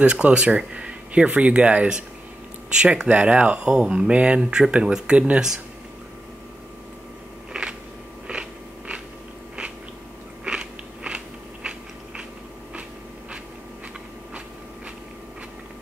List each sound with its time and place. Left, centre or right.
0.0 s speech: centre
7.5 s a sound: centre
8.3 s biting: centre
10.4 s biting: centre